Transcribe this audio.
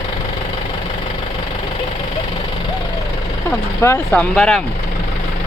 అబ్బా సంబరం.